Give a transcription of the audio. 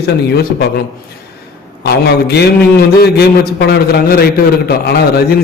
நீங்கள் யோசிச்சு பார்க்கணும். அவங்க அந்த கேமிங் வந்து கேம் வச்சு படம் எடுக்கிறாங்க, ரைட்டும் இருக்கட்டும். ஆனால் ரஜினி.